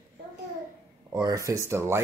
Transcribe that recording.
Or if it's the light.